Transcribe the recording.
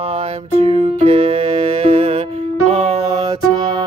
To care, a time.